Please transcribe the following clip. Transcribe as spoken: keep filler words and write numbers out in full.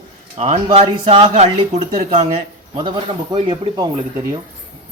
ஆண் வாரிசாக அள்ளி கொடுத்துருக்காங்க. முத முறை நம்ம கோயில் எப்படிப்பா உங்களுக்கு தெரியும்?